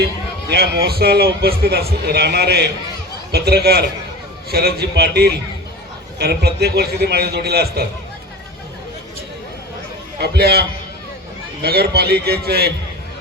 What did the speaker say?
या महोत्सवाला उपस्थित राहणारे पत्रकार शरदजी पाटील, कारण प्रत्येक वर्षी ते माझ्या जोडीला असतात. आपल्या नगरपालिकेचे.